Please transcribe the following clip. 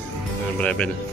En brei binnen.